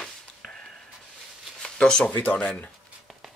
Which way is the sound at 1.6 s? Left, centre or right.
Centre.